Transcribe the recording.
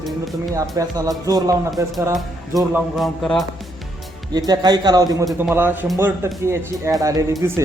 तुम्ही अभ्यासाला जोर लावून अभ्यास करा, जोर लावून ग्राउंड करा. येत्या काही कालावधीमध्ये तुम्हाला 100% याची ॲड आलेली दिसेल.